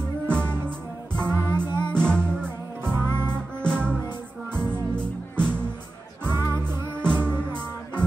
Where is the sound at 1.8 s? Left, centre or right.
Centre.